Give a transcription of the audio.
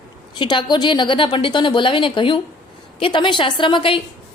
શ્રી ઠાકોરજીએ નગરના પંડિતોને બોલાવીને કહ્યું કે તમે શાસ્ત્રમાં કંઈ